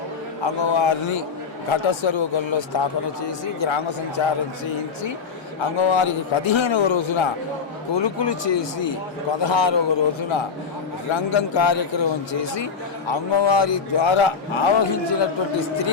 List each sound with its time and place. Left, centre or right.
0.4 s a man's voice: left
5.7 s a man's voice: left
7.9 s a man's voice: left